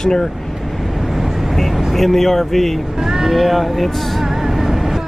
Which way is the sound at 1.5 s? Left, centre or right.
Centre.